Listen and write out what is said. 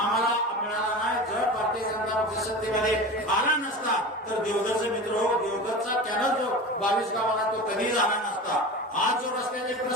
आम्हाला मिळाला नाही. जर भारतीय जनता पक्ष सत्तेमध्ये आला नसता तर देवघरचे मित्र हो, देवघरचा कॅनल जो 22 गावाला तो कधी झाला नसता. आज जो रस्त्याचे